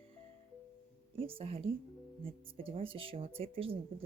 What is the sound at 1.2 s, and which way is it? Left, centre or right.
Speech, right.